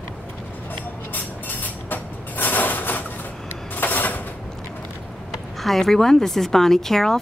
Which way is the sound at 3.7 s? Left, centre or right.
Left.